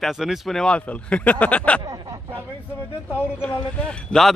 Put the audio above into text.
Să nu-i spunem altfel. Și a venit să vedem taurul de la Letea? Da.